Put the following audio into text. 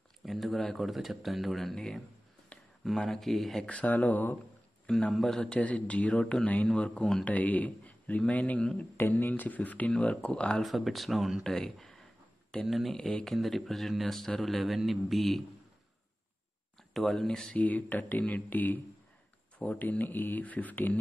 ఎందుకు రాయకూడదో చెప్తాను చూడండి. మనకి హెక్సాలో నంబర్స్ వచ్చేసి 0 to 9 వరకు ఉంటాయి. రిమైనింగ్ 10 నుంచి 15 వరకు ఆల్ఫాబెట్స్లో ఉంటాయి. 10ని ఏ కింద రిప్రజెంట్ చేస్తారు, 11ని బి, 12ని సి, 13ని డి, 14ని ఈ, 15ని.